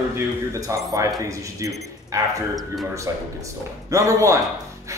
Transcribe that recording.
Ado, here are the top 5 things you should do after your motorcycle gets stolen. Number 1,